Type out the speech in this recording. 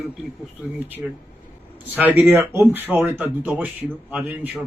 তিনি প্রস্তুতি নিচ্ছিলেন। সাইবেরিয়ার ওমস্ক শহরে তার দূতাবাস ছিল। আজাদ হিন্দ।